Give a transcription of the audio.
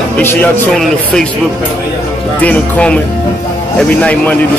Make sure y'all tune in to Facebook, Dina Coleman, every night, Monday to